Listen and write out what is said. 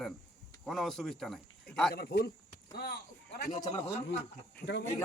কোনো অসুবিধা নাই। এটা আমার ফুল, হচ্ছে আমার ফুল।